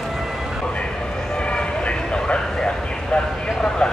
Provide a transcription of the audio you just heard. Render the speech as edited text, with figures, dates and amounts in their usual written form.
Restaurante Hacienda Tierra Blanca.